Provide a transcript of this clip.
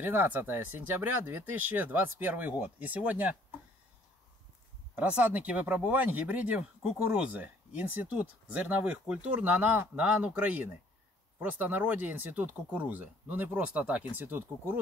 13 сентября 2021 год. И сегодня розсадники випробувань гібридів кукурузи. Інститут зернових культур НААН України. В простонароді Інститут кукурузи. Ну не просто так Інститут кукурузи.